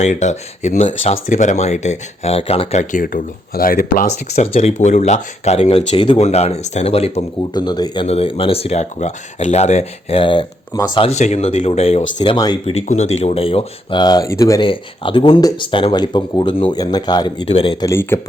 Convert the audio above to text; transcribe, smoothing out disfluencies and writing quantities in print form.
ഇന്ന് ശാസ്ത്രീയപരമായിട്ട് കണക്കാക്കിയിട്ടുള്ളൂ. അതായത് plastic surgery പോലുള്ള കാര്യങ്ങൾ ചെയ്തുകൊണ്ടാണ് സ്തനവലിപ്പം കൂട്ടുന്നത് എന്നത് മനസ്സിലാക്കുക. അല്ലാതെ മസാജ് ചെയ്യുന്നതിലൂടെയോ സ്ഥിരമായി പിടിക്കുന്നതിലൂടെയോ ഇതുവരെ അതുകൊണ്ട് സ്തനവലിപ്പം കൂടുന്നു എന്ന കാര്യം ഇതുവരെ തെളിയിക്കപ്പെട്ട.